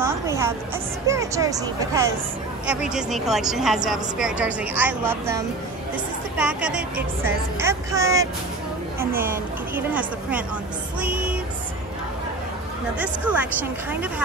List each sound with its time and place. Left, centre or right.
1.0 s a woman's voice: centre
9.8 s speech: centre
11.0 s music: centre
13.0 s speech: centre